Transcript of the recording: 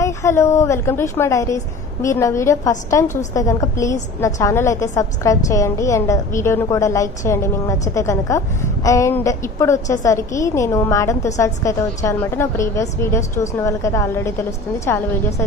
Hi hello, welcome to Ishma Diaries. మీరు నా video first time చూస్తే కనుక ప్లీజ్ నా ఛానల్ అయితే సబ్స్క్రైబ్ చేయండి అండ్ వీడియోని కూడా లైక్ చేయండి మీకు నచ్చితే కనుక. అండ్ ఇప్పుడు వచ్చేసరికి నేను మేడం తుసాడ్స్కి అయితే వచ్చాను అనమాట. నా ప్రీవియస్ వీడియోస్ చూసిన వాళ్ళకైతే ఆల్రెడీ తెలుస్తుంది, చాలా వీడియోస్.